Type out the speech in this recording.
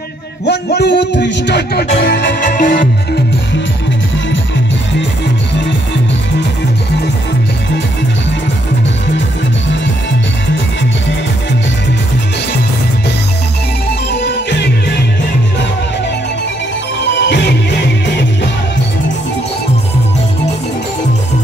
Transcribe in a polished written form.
1, 2, 3, start.